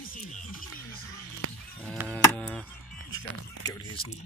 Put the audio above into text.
Just going to get rid of these.